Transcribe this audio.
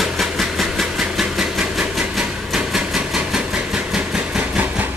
(no speech)